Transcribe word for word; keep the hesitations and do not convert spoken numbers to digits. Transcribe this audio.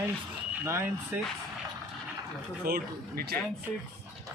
Nine six Four नीचे। Nine six.